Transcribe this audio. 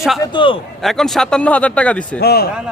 এখন 57,000 টাকা দিছে।